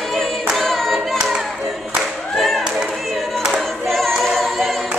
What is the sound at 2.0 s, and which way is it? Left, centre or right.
Singing, centre.